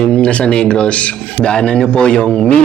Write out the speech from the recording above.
Nasa Negros, daanan nyo po yung